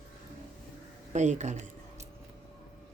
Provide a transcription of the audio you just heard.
हे काढायचं.